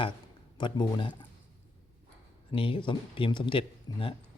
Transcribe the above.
วัดบูนะ อันนี้พิมพ์สมเด็จนะ